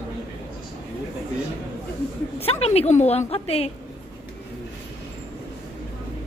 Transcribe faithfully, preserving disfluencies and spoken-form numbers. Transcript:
Saan kami kumuha ang kape?